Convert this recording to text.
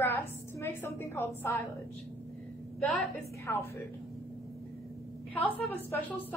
Grass to make something called silage. That is cow food. Cows have a special